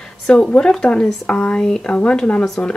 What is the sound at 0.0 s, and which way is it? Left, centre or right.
Speech, left.